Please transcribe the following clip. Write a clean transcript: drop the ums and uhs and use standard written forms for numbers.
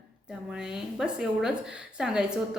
त्यामुळे बस एवढंच सांगायचं होतं.